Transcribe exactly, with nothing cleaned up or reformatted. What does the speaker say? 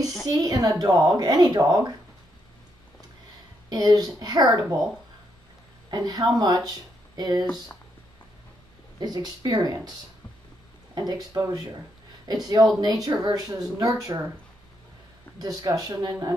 See in a dog, any dog, is heritable, and how much is, is experience and exposure. It's the old nature versus nurture discussion, and, and